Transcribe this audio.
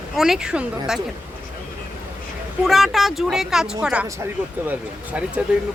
অনেক সুন্দর। দেখেন, পুরাটা জুড়ে কাজ করা। শাড়ি করতে পারবেন, শাড়ির চাইতে কিন্তু।